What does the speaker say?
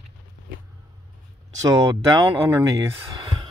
So down underneath,